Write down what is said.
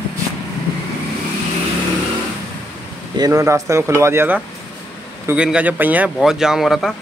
ये इन्होंने रास्ते में खुलवा दिया था क्योंकि इनका जो पहिया है बहुत जाम हो रहा था।